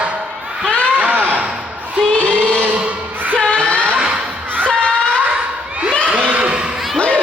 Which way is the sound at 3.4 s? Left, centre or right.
Left.